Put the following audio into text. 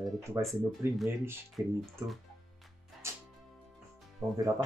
Tu vai ser meu primeiro inscrito. Vamos virar pra